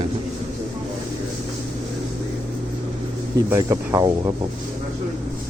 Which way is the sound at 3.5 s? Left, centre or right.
Centre.